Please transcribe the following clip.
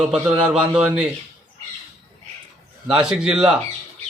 पत्रकार बांधवांनी नाशिक जिल्हा.